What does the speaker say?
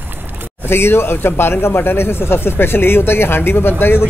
अच्छा, ये जो चंपारण का मटन है, इसमें सबसे स्पेशल यही होता है कि हांडी में बनता है कि कुछ?